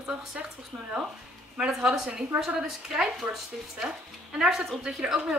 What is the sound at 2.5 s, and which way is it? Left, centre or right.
Speech, centre.